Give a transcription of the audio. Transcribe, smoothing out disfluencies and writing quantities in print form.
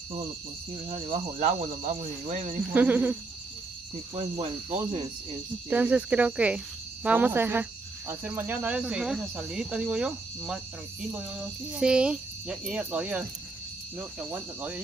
Todo lo posible, ya debajo del agua nos vamos y llueve, dijo. Sí, pues bueno, entonces, Entonces creo que vamos a dejar. Hacer mañana esa salidita, digo yo, más tranquilo, yo así. Sí. Ya, y ella todavía, no, que aguanta todavía.